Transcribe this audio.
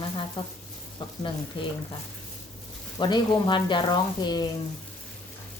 นะคะสักหนึ่งเพลงค่ะ วันนี้ครูพันธ์จะร้องเพลง